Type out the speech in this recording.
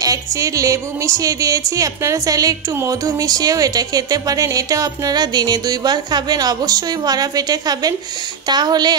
এক চির লেবু মিশিয়ে দিয়েছি। আপনারা চাইলে একটু মধু মিশিয়েও এটা খেতে পারেন। এটাও আপনারা দিনে দুইবার খাবেন, অবশ্যই ভরা পেটে খাবেন, তাহলে।